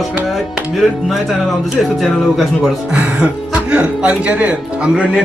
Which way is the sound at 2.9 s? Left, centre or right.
Centre.